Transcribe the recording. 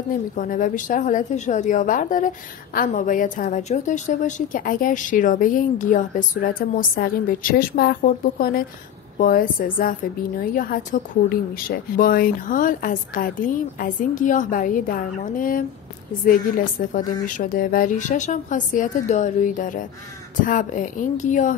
نمی‌کنه و بیشتر حالت شادی‌آور داره. اما باید توجه داشته باشید که اگر شیرابه این گیاه به صورت مستقیم به چشم برخورد بکنه، باعث ضعف بینایی یا حتی کوری می‌شه. با این حال از قدیم از این گیاه برای درمان زگیل استفاده می‌شده و ریشش هم خاصیت دارویی داره. طبع این گیاه.